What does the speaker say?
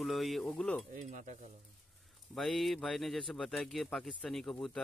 ওগুলো এই মাথা কালো। भाई ने जैसे बताया कि पाकिस्तानी कबूतर।